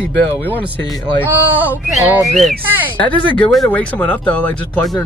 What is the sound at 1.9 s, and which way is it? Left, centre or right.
Whistling, centre.